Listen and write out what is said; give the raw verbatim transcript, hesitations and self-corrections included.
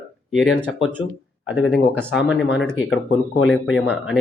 Area అని చెప్పొచ్చు. అదేవిధంగా ఒక సామాన్య మానవుడికి ఇక్కడ కొనుక్కోలేకపోయామా అనే.